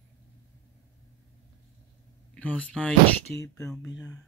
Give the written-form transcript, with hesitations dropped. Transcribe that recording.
No, it's not HD, pero mira.